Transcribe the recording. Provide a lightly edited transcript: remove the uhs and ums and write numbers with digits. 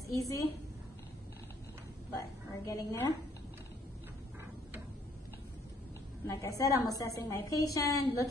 Easy, but we're getting there. Like I said, I'm assessing my patient, looking.